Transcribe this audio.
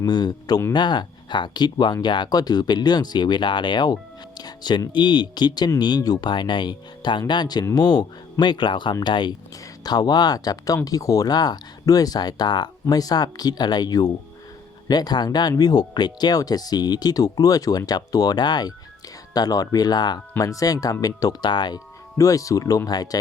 มือตรงหน้า หากคิดวางยาก็ถือเป็นเรื่องเสียเวลาแล้ว เฉินอี้คิดเช่นนี้อยู่ภายใน ทางด้านเฉินโม่ไม่กล่าวคำใด ทว่าจับจ้องที่โคล่าด้วยสายตาไม่ทราบคิดอะไรอยู่ และทางด้านวิหกเกล็ดแก้วเจ็ดสีที่ถูกลั่วฉวนจับตัวได้ ตลอดเวลามันแสร้งทำเป็นตกตาย ด้วยสูดลมหายใจ